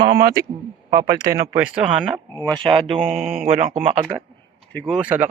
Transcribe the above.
Mga kamatik, papalit tayo ng pwesto, hanap. Masyadong walang kumakagat. Siguro sa lakas.